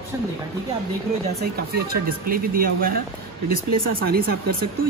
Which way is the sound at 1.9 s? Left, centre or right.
Right.